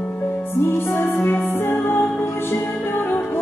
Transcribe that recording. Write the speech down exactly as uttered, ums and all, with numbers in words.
S ní se zvěsila muže do.